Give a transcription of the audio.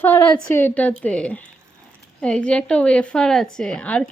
আছে এটাতে, এই যে একটা ওয়েফার আছে। আর।